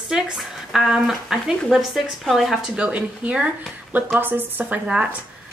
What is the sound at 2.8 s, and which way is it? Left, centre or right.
A woman's voice, centre.